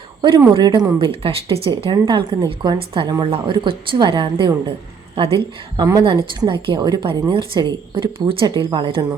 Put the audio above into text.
ഒരു മുറിയുടെ മുമ്പിൽ കഷ്ടിച്ച് രണ്ടാൾക്ക് നിൽക്കുവാൻ സ്ഥലമുള്ള ഒരു കൊച്ചു വരാന്തയുണ്ട്. അതിൽ അമ്മ നനച്ചുണ്ടാക്കിയ ഒരു പനിനീർ ചെടി ഒരു പൂച്ചട്ടിയിൽ വളരുന്നു.